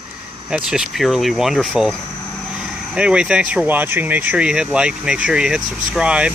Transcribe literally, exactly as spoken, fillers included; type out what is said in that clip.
That's just purely wonderful. Anyway, thanks for watching. Make sure you hit like, make sure you hit subscribe.